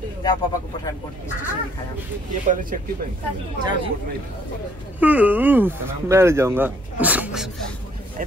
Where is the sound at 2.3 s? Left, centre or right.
Right.